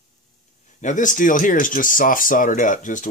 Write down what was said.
Now this deal here is just soft soldered up, just a